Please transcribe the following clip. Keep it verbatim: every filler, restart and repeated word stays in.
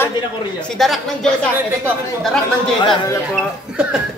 Si Darak ng Jeddah. Ito po, Darak ng Jeddah.